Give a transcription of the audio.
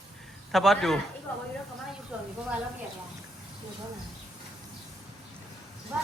ถ้าบอสอยู่ อีบอกว่าอยู่แล้วเขามาอยู่ส่วนนี้เพราะว่าเราเบียดเราอยู่เท่าไหร่